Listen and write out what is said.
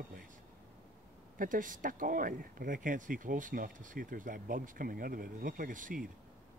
Place. But they're stuck on. But I can't see close enough to see if there's that bugs coming out of it. It looked like a seed.